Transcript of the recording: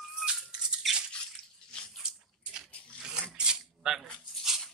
Bentar.